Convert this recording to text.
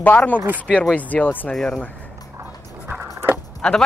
Бар могу с первой сделать, наверное. А давай.